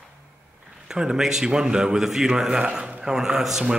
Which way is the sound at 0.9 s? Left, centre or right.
Centre.